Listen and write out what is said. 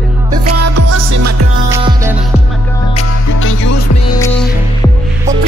Before I go, I see my God, and you can use me.